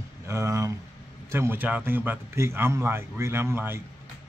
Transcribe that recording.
Tell me what y'all think about the pick. I'm like, really, I'm like,